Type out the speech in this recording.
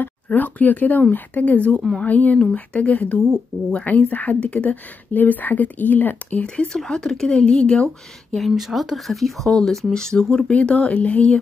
راقية كده ومحتاجة ذوق معين ومحتاجة هدوء وعايزة حد كده لابس حاجة تقيلة، يعني تحس العطر كده ليه جو، يعني مش عطر خفيف خالص، مش زهور بيضة اللي هي.